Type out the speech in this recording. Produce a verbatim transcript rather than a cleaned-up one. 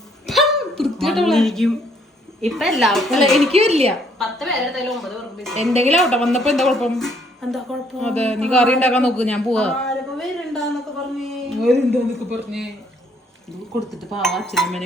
വൃത്തിയായിട്ടുള്ള. ഇപ്പൊ എല്ലാവർക്കും. അല്ല, എനിക്ക് വരില്ല. പത്ത് പേരെടുത്താലും ഒമ്പത് പേർക്കും. എന്തെങ്കിലും ആവട്ടെ, വന്നപ്പോ എന്താ കുഴപ്പം? എന്താ കുഴപ്പം? അതെ, നീ കറി ഉണ്ടാക്കാൻ നോക്ക്, ഞാൻ പോവാ. ആരൊക്കെ വരണ്ടാന്നൊക്കെ പറഞ്ഞേ. എന്താന്നൊക്കെ പറഞ്ഞേ. ഇത് കൊടുത്തിട്ട് പാവ അച്ഛനമ്മനെ.